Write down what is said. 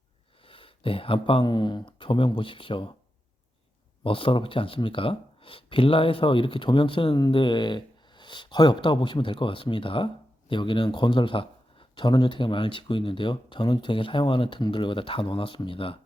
네, 안방 조명 보십시오. 멋스럽지 않습니까? 빌라에서 이렇게 조명 쓰는데 거의 없다고 보시면 될 것 같습니다. 네, 여기는 건설사 전원주택을 많이 짓고 있는데요. 전원주택에 사용하는 등들을 여기다 다 넣어놨습니다.